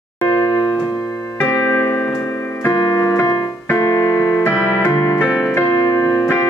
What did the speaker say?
(no speech)